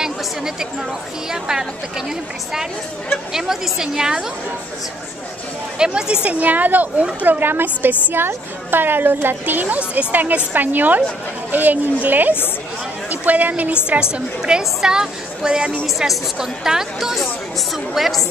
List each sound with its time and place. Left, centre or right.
0.0 s chatter: centre
1.3 s speech: centre
3.3 s speech: centre
5.8 s speech: centre
6.3 s a woman's voice: right
14.4 s a woman's voice: centre